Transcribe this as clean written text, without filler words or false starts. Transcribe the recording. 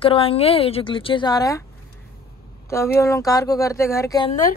करवाएंगे, ये जो ग्लिचेस आ रहा है। तो अभी हम लोग कार को करते हैं घर के अंदर।